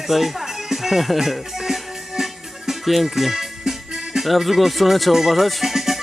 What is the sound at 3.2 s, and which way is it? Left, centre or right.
Speech, centre.